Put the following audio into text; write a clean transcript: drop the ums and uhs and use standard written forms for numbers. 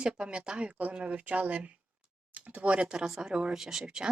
Я пам'ятаю, коли ми вивчали твори Тараса Григоровича Шевченка.